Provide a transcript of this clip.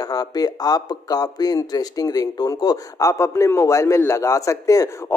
यहाँ पे आप काफ़ी इंटरेस्टिंग रिंगटोन को आप अपने मोबाइल में लगा सकते हैं।